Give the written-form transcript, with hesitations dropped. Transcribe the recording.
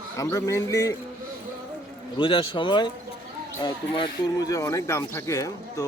আমরা মেইনলি রোজার সময় তোমার তরমুজে অনেক দাম থাকে, তো।